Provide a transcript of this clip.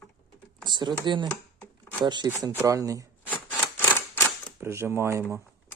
З середини перший центральний прижимаємо.